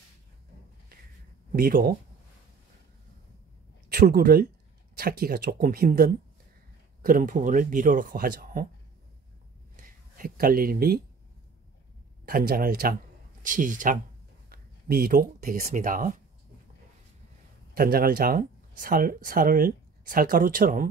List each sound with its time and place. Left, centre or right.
1.5 s speech: right
3.9 s speech: right
9.8 s a sound: right
12.3 s speech: right
17.7 s speech: right